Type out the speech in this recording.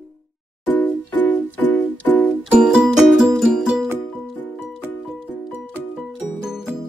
(no speech)